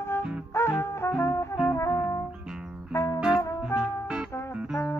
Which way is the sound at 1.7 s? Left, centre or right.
Left.